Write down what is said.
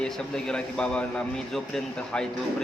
शब्द केला की बाबाला मी जोपर्यंत आहे तोपर्यंत.